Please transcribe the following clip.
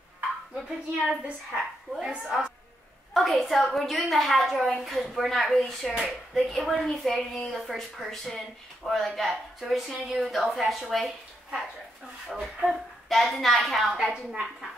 We're picking out of this hat. What? It's awesome. Okay, so we're doing the hat drawing because we're not really sure. Like, it wouldn't be fair to do the first person or like that. So we're just going to do the old-fashioned way. Hat drawing. Oh. That did not count. That did not count.